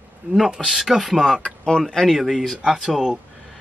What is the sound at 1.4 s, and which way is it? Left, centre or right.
Speech, left.